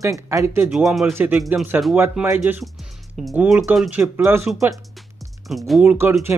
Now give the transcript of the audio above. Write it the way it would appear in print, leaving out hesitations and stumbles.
કંઈક આ રીતે જોવા મળશે. તો એકદમ શરૂઆતમાં આવી જશું, ગોળ કર્યું છે પ્લસ ઉપર, ગોળ કર્યું છે.